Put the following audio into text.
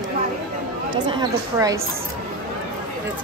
Doesn't have the price. It's